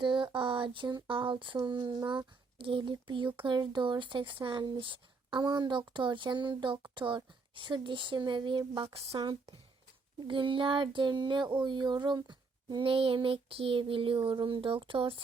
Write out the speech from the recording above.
ağacın altına gelip yukarı doğru seslenmiş. Aman doktor, canım doktor, şu dişime bir baksan. Günlerdir ne uyuyorum ne yemek yiyebiliyorum. Doktor.